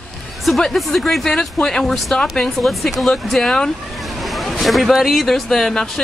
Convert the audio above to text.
So, but this is a great vantage point, and we're stopping, so let's take a look down. Everybody, there's the Marché.